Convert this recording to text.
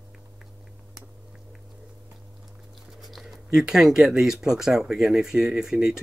You can get these plugs out again if you need to.